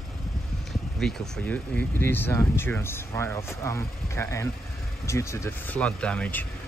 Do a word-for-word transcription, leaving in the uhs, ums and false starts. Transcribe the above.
Vehicle for you. It is uh, insurance write-off um, Cat N due to the flood damage.